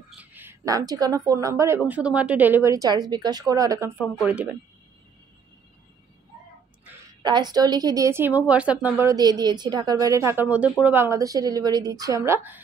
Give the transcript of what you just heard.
নাম, ঠিকানা, phone number এবং শুধুমাত্র ডেলিভারি চার্জ বিকাশ করে অর্ডার কনফার্ম করে দিবেন। প্রাইসটাও লিখে দিয়েছি, ইমো হোয়াটসঅ্যাপ নাম্বারও দিয়ে দিয়েছি। ঢাকার বাইরে, ঢাকার মধ্যে পুরো বাংলাদেশে ডেলিভারি দিচ্ছি আমরা।